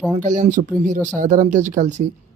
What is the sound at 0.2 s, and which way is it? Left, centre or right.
Speech, right.